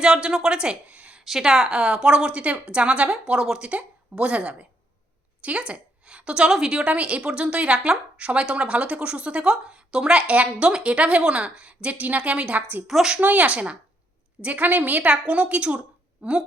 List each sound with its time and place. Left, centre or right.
0.0 s speech: centre
0.9 s a sound: right
1.2 s a woman's voice: centre; by 4.5 s right
5.4 s a sound: right
6.5 s speech: centre
6.8 s a woman's voice: right
12.9 s speech: centre
13.1 s a woman's voice: right